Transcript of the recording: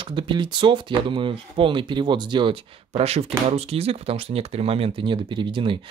Допилить софт, я думаю, полный перевод сделать прошивки на русский язык, потому что некоторые моменты недопереведены.